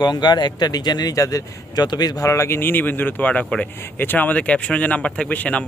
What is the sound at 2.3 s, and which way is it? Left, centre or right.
Speech, left.